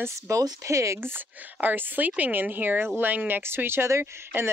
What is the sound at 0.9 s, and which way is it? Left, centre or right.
Speech, right.